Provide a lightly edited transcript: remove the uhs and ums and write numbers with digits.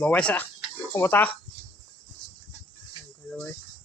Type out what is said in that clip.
Waisa. Obo ta.